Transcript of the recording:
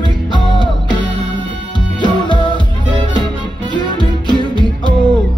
Me all your love, give me all.